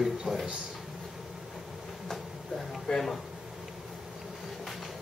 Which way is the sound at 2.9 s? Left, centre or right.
Left.